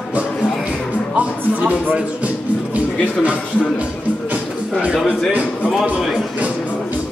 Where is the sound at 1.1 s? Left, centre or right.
Right.